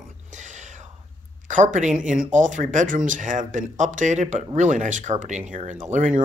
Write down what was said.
Carpeting in all three bedrooms have been updated, but really nice carpeting here in the living room.